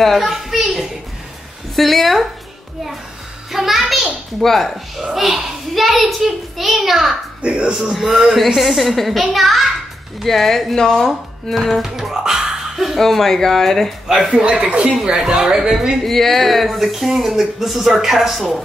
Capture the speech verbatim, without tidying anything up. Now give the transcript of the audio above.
Comfy. Celia? Yeah. Mommy. What? Is that a chick not? This is nice. And not? Yeah, no, no, no. Oh my God. I feel like a king right now, right, baby? Yes. We're, we're the king, and the, this is our castle.